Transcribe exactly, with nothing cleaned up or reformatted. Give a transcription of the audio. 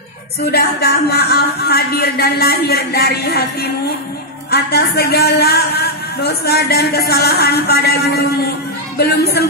Sudahkah maaf hadir dan lahir dari hatimu atas segala dosa dan kesalahan pada gurumu? Belum.